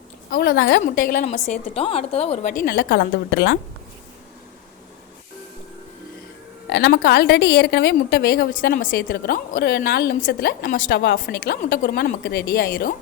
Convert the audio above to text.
அவ்வளோதாங்க, முட்டைகளை நம்ம சேர்த்துட்டோம். அடுத்ததாக ஒரு வாட்டி நல்லா கலந்து விட்டுடலாம். நமக்கு ஆல்ரெடி ஏற்கனவே முட்டை வேக வச்சு தான் நம்ம சேர்த்துருக்குறோம். ஒரு 4 நிமிஷத்தில் நம்ம ஸ்டவ் ஆஃப் பண்ணிக்கலாம். முட்டை குருமா நமக்கு ரெடி ஆயிரும்.